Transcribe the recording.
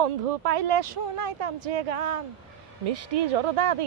বন্ধু পাইলে শোনাইতাম যে গান, মিষ্টি জর্দা।